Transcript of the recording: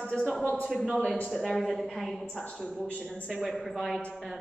Does not want to acknowledge that there is any pain attached to abortion and so won't provide